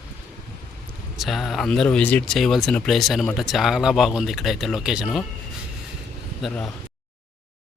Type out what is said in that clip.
అందరూ విజిట్ చేయవలసిన ప్లేస్ అనమాట. చాలా బాగుంది ఇక్కడైతే లొకేషను.